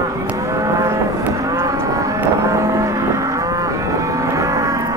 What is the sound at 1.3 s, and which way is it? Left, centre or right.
Cattle, right.